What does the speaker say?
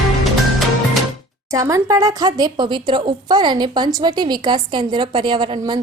જામનપાડા ખાતે પવિત્ર ઉપવન અને પંચવટી વિકાસ કેન્દ્ર પર્યાવરણ.